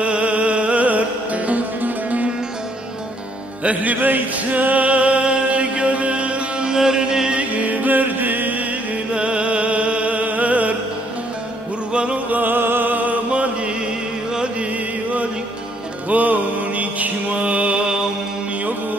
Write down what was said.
Ehli beyte gönüllerini verdiler. Kurban olam Ali, Ali, Ali, 12 imam yolu.